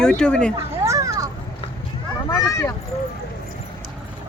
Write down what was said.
യൂട്യൂബിന്.